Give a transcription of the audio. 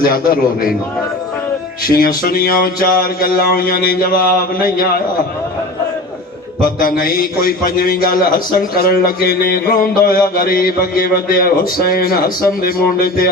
زیادہ رو رہے نیں۔ شیعہ سنیو، چار گلاں ہوئیاں نیں، جواب نہیں آیا۔ پتہ نہیں کوئی پنجویں گل حسن کرن لگے نیں۔ روندا ہویا غریب اگے ودھیا، حسین حسن دے مونڈھے تے۔